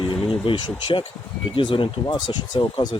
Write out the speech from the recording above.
Мені вийшов чек, тоді зорієнтувався, що це, оказується,